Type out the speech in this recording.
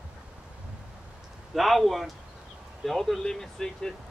That one, the other limit switches.